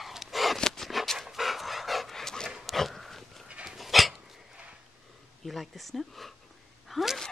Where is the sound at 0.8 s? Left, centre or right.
Centre.